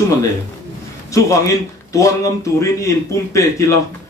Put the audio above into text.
Mawle. Chuvangin tuar ngam turin i inpumpek ila.